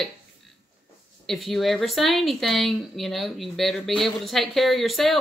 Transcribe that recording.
If you ever say anything, you know, you better be able to take care of yourself.